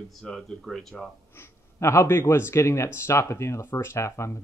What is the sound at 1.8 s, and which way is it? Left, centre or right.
Speech, left.